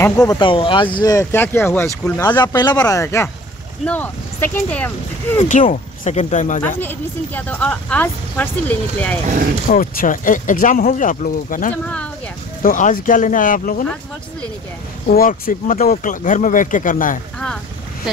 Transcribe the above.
हमको बताओ आज क्या क्या हुआ स्कूल में? आज आप पहला बार आया क्या? No, second time. क्यों सेकंड टाइम आज? आज ने एडमिशन किया था और आज वर्कशीट लेने के लिए आए। अच्छा, एग्जाम हो गया आप लोगों का ना? एग्जाम हाँ हो गया। तो आज क्या लेने आए आप लोगों ने? आज वर्कशीट लेने के आए। वर्कशीट मतलब वो घर में बैठ के करना है? हाँ।